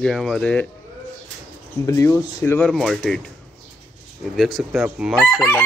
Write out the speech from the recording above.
ये हमारे blue silver malted, ये देख सकते हैं आप, माशाल्लाह।